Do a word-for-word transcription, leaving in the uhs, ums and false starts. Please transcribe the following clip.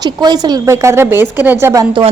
ಚಿಕ್ಕ ವಯಸ್ಸಲ್ಲಿ ಇರ್ಬೇಕಾದ್ರೆ ಬೇಸಿಗೆ ರಜೆ ಬಂತು.